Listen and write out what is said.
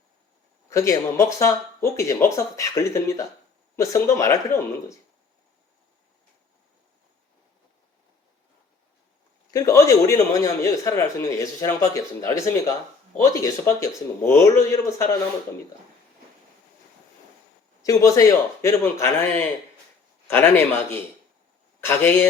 그게 뭐 목사? 웃기지. 목사도 다 걸리듭니다. 뭐 성도 말할 필요 없는 거지. 그러니까 어제 우리는 뭐냐면 여기 살아날 수 있는 건 예수 신앙밖에 없습니다. 알겠습니까? 오직 예수밖에 없으면 뭘로 여러분 살아남을 겁니까? 지금 보세요. 여러분 가난의 마귀, 가계의